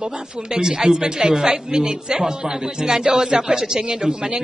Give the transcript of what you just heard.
Oba nfumbe ki? I spent like 5 minutes nga ndowooza ku ekyo kyengenda okufumba.